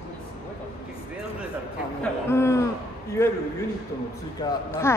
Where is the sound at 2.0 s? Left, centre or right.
Centre.